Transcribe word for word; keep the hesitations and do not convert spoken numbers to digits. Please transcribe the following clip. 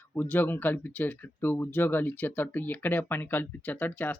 ఉద్యోగం కల్పించేటట్టు, ఉద్యోగాలు ఇచ్చేటట్టు, ఇక్కడే పని కల్పించేటట్టు చేస్తారు.